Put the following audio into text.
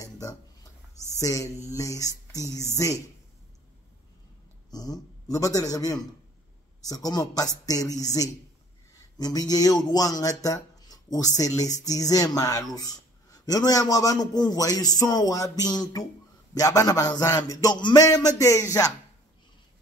Célestiser. Nubateleja bimpe. C'est comme pasteuriser. Mais mpindieu yeye udi wangata ucélestiser malu. Yenu ya muaba nukumvua son wa bintu bia bana ba Nzambi. Donc même déjà.